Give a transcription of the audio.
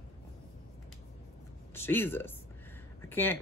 Jesus. I can't